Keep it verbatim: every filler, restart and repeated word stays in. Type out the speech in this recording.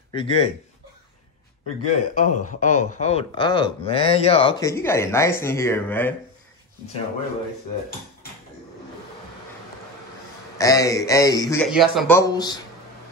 We're good. We're good. Oh, oh, hold up, man. Yo, okay, you got it nice in here, man. You turn where lights at? Hey, hey, you got, you got some bubbles?